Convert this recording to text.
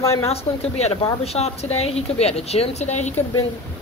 Divine Masculine could be at a barbershop today. He could be at the gym today. He could have been